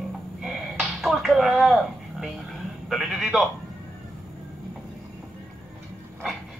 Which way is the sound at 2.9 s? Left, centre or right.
Centre.